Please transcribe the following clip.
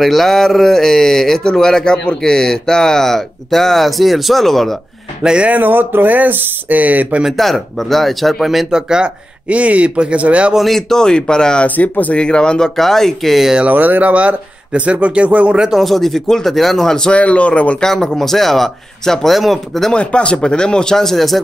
Arreglar este lugar acá porque está así el suelo, ¿verdad? La idea de nosotros es pavimentar, ¿verdad? Echar pavimento acá y pues que se vea bonito y para así pues seguir grabando acá y que a la hora de grabar, de hacer cualquier juego, un reto, no se nos dificulta tirarnos al suelo, revolcarnos, como sea, ¿va? O sea, tenemos espacio, pues tenemos chance de hacer.